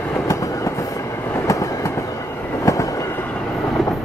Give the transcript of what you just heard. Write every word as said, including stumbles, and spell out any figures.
(no speech)